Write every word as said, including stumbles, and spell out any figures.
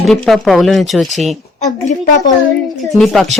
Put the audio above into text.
Agrippa పౌలును చూచి, Agrippa పౌలును నీ పక్ష.